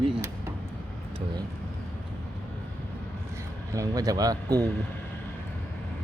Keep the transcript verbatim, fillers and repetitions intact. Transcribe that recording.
นี่ไง ถูก เราก็จะว่ากู